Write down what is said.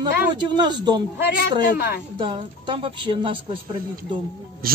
Напротив нас дом строят. Горят Дома. Да, там вообще насквозь пробит дом.